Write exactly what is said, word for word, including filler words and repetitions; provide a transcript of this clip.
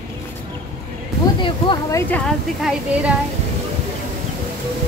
वो देखो हवाई जहाज दिखाई दे रहा है।